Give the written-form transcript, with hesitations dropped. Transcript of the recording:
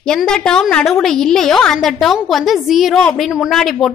எந்த டேர்ம் நடுவில் இல்லையோ அந்த டேர்முக்கு வந்து 0 அப்படின்னு முன்னாடி போட்டு.